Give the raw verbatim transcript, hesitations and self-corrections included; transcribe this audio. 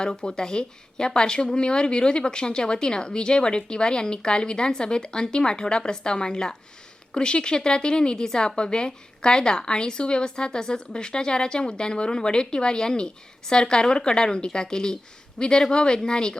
आरोप होत आहे. या पार्श्वभूमीवर विरोधी पक्षांच्या वतीनं विजय वडेट्टीवार यांनी काल विधानसभेत अंतिम आठवडा प्रस्ताव मांडला. कृषी क्षेत्रातील निधीचा अपव्यय, कायदा आणि सुव्यवस्था तसंच भ्रष्टाचाराच्या मुद्द्यांवरून वडेट्टीवार यांनी सरकारवर कडाडून टीका केली. विदर्भ वैज्ञानिक.